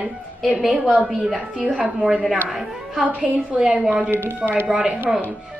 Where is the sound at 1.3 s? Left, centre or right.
Right.